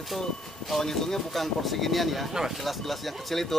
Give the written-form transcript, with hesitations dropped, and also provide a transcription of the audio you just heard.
Itu kalau ngitungnya bukan porsi ginian ya, gelas-gelas yang kecil itu.